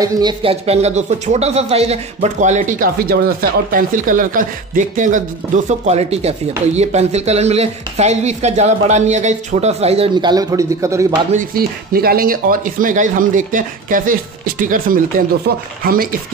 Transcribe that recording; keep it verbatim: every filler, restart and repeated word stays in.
नहीं है sketch pen का दोस्तों, छोटा सा साइज है बट क्वालिटी काफ़ी ज़बरदस्त है। और पेंसिल कलर का देखते हैं दोस्तों क्वालिटी कैसी है। तो ये पेंसिल कलर मिले, साइज भी इसका ज़्यादा बड़ा नहीं है गाइस, छोटा साइज है, निकालने में थोड़ी दिक्कत हो रही है, बाद में इसी निकालेंगे। और इसमें गाइस हम देखते हैं कैसे स्टिकर्स मिलते हैं दोस्तों हमें इसके।